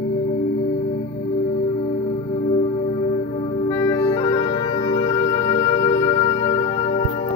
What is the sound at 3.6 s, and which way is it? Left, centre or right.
Music, centre.